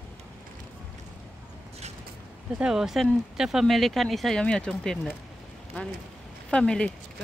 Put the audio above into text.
这在我先在 Family 看一下有没有充电的。哪里？ Family。